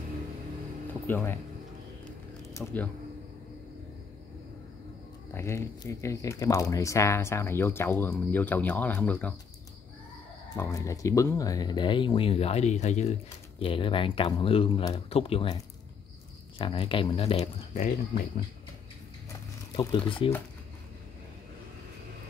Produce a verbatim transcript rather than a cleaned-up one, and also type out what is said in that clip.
Thúc vô bạn, thúc vô. Tại cái cái cái cái, cái bầu này xa sau này vô chậu mình vô chậu nhỏ là không được đâu. Bầu này là chỉ bứng rồi để nguyên gửi đi thôi, chứ về các bạn trồng mới ương là thúc vô các bạn. Sau này cây mình nó đẹp, để nó cũng đẹp nữa. Thúc vô tí xíu.